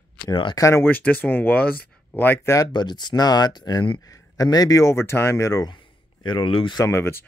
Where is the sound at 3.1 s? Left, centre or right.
Left.